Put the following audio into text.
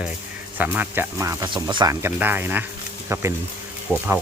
สามารถจะมาผสมผสานกันได้นะก็เป็นหัวเผา